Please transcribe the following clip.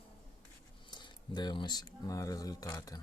Дивимось на результати.